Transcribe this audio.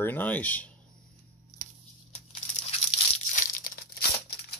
Very nice.